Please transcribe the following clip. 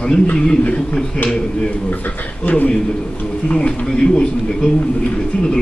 관음징이 이제 북극해 이제 그 얼음이 이제 그 주종을 상당히 이루고 있었는데 그 부분들이 이제 줄어들.